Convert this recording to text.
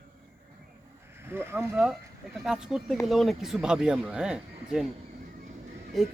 তো আমরা একটা কাজ করতে গেলে অনেক কিছু ভাবি আমরা, হ্যাঁ, যে এই।